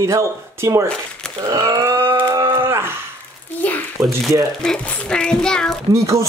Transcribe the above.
Need help. Teamwork. Yeah. What'd you get? Let's find out. Nico.